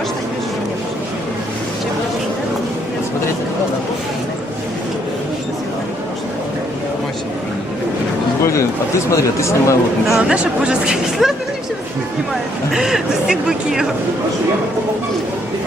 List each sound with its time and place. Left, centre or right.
9.0 s speech: left
10.1 s speech: centre